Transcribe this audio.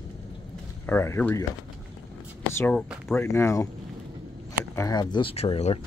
All right, here we go. So right now, I have this trailer.